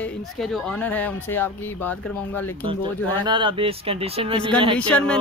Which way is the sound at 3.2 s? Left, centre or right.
Centre.